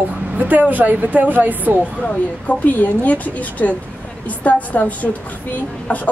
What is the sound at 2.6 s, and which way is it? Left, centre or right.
A woman's voice, left.